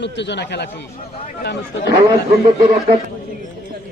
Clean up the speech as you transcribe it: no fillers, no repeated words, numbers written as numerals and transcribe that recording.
উত্তেজনা খেলাটি। খেলার সৌন্দর্য রক্ষা।